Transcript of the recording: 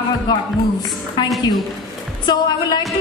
Got moves. Thank you. So I would like to